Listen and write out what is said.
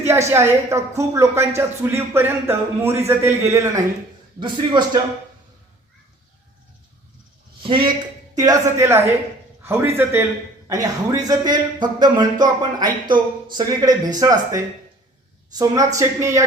अशी आहे का खूप लोकांच्या चुलीपर्यंत मोहरीचं तेल गेलेलं नाही. दुसरी गोष्ट, हे एक तिळाचं तेल आहे, हवरीचं तेल. आणि हवरीचं तेल फक्त म्हणतो आपण, ऐकतो, सगळीकडे भेसळ असते. सोमनाथ शेटने या.